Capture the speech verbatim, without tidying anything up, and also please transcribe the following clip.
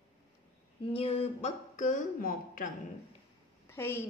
Như bất cứ một trận thi.